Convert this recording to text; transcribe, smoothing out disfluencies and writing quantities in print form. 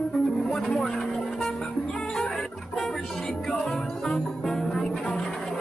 Once more. Over she goes.